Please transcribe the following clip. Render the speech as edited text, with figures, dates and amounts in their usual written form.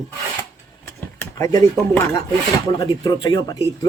Kahit ganito, bunganga, kaya pag ako naka-deep throat sa'yo, pati itlog.